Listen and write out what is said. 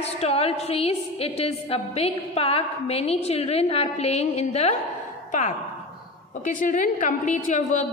Tall trees. It is a big park. Many children are playing in the park. Okay children, complete your work.